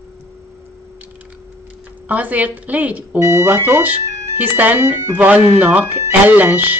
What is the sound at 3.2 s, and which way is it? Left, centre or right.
Speech, right.